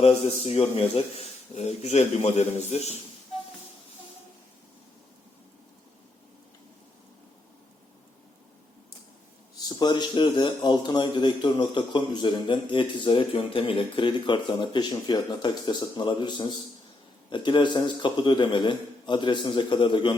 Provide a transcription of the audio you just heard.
Arazide sizi yormayacak güzel bir modelimizdir. Siparişleri de altınaydedektör.com üzerinden e-ticaret yöntemiyle kredi kartlarına, peşin fiyatına, taksitle satın alabilirsiniz. Dilerseniz kapıda ödemeli, adresinize kadar da